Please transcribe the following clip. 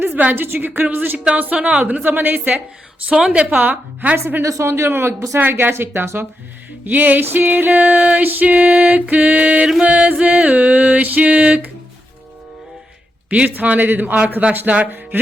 Bence çünkü kırmızı ışıktan sonra aldınız ama neyse. Son defa, her seferinde son diyorum ama bu sefer gerçekten son. Yeşil ışık, kırmızı ışık. Bir tane dedim arkadaşlar.